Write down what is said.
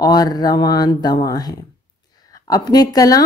और रवान दवां हैं। अपने कलाम।